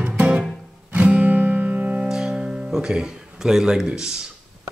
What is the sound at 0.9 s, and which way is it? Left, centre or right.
Music, right.